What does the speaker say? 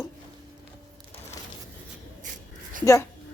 যা।